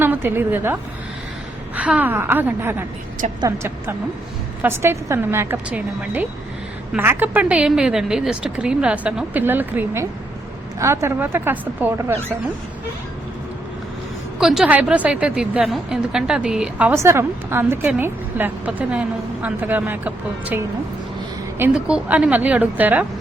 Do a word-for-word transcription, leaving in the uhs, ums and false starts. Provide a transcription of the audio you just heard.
తెలియదు కదా. హా, ఆగండి ఆగండి, చెప్తాను చెప్తాను. ఫస్ట్ అయితే తను మేకప్ చేయనివ్వండి. మేకప్ అంటే ఏం లేదండి, జస్ట్ క్రీమ్ రాసాను, పిల్లల క్రీమే. ఆ తర్వాత కాస్త పౌడర్ రాసాను, కొంచెం ఐబ్రోస్ అయితే దిద్దాను, ఎందుకంటే అది అవసరం అందుకని. లేకపోతే నేను అంతగా మేకప్ చేయను. ఎందుకు అని మళ్ళీ అడుగుతారా?